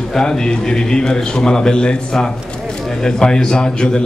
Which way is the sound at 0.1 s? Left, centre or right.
Centre.